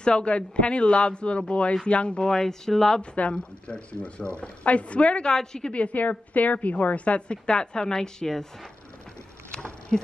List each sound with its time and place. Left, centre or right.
0.0 s speech: left
2.2 s speech: left
3.0 s speech: left
5.3 s speech: left
5.7 s a woman's voice: left
7.2 s a woman's voice: left; by 8.5 s centre
9.9 s speech: centre